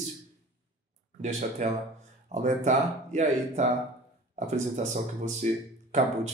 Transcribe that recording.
Deixa a tela aumentar e aí tá a apresentação que você acabou de